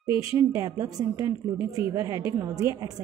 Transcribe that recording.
Patient develop symptom including fever, headache, nausea, etc.